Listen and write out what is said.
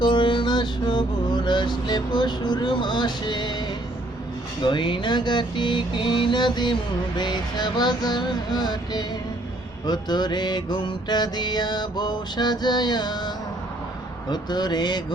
করনা সবুর আসলে পশুর মাসে, গয়না গাটি কিনা দিমু বেচা বাজার হাটে। ও তোরে ঘুমটা দিয়া বউ সাজায়া, ও তোরে।